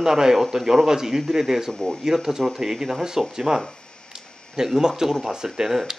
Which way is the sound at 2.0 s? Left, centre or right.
Centre.